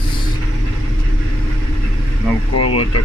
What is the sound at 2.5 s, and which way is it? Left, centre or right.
Speech, left.